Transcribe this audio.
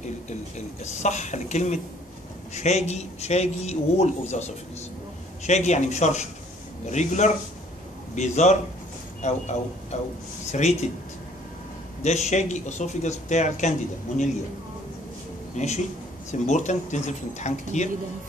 الصح لكلمة shaggy، shaggy wall of the esophagus. Shaggy يعني مشرشر، irregular، bizarre أو serrated. ده ال shaggy esophagus بتاع ال Candida monilia. ماشي، it's important، تنزل في الامتحان كتير.